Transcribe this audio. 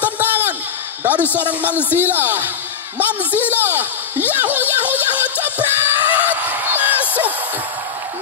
Tendangan dari seorang Manzila. Manzila, Yahoo, Yahoo, Yahoo, jebret, masuk.